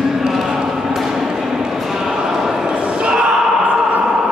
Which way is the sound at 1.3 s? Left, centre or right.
Centre.